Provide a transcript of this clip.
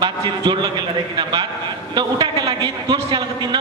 बातचित जोड़ल गेल रहे किना बात। त उटाके लागि तोर स्याल कति।